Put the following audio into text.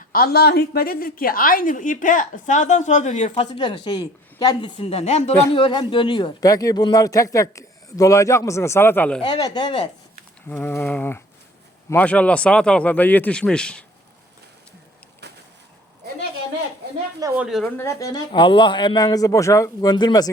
Allah'ın hikmetidir ki aynı ipe sağdan sola dönüyor fasulyenin şeyi kendisinden. Hem dolanıyor hem dönüyor. Peki bunları tek tek dolayacak mısınız salatalığı? Evet. Ha, maşallah salatalıklar da yetişmiş. Emek emek emekle oluyor. Onlar hep emek. Allah emeğinizi boşa göndermesin.